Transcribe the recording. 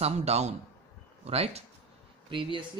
Sum down, right? Previously.